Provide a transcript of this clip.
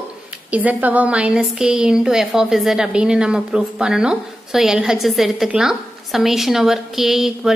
Z power minus k into f of z அப்படின்னு நம்ம proof பண்ணணும். So LHS எடுத்துக்கலாம். Summation over k equal